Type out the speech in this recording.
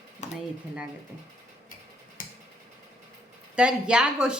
नाही इथे लागत आहे. तर या गोष्टी.